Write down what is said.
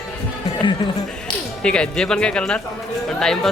ठीक आहे, जे पण काय करणार, पण टाइमपास.